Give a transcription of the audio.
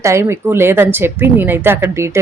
Time ఎక్కువ లేదని చెప్పి నేనైతే అక్కడ డీటెయిల్స్.